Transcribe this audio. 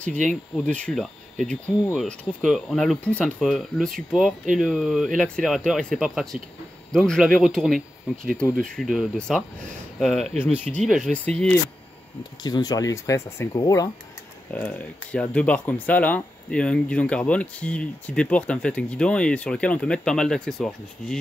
Il vient au-dessus là. Et du coup, je trouve qu'on a le pouce entre le support et l'accélérateur et c'est pas pratique. Donc je l'avais retourné, donc il était au-dessus de ça. Et je me suis dit, ben, je vais essayer un truc qu'ils ont sur AliExpress à 5 € là, qui a deux barres comme ça là, et un guidon carbone qui déporte en fait un guidon et sur lequel on peut mettre pas mal d'accessoires. Je me suis dit,